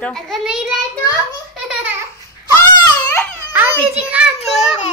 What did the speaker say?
अगर नहीं लाए तो?